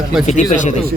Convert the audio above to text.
किती पैसे होते?